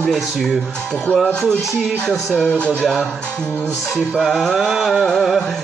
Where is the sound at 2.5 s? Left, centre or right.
Left.